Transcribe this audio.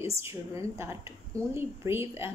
Is children that only brave and